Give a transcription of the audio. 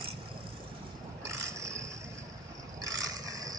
(no speech)